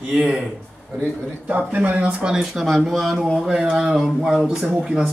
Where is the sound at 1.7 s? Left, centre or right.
Right.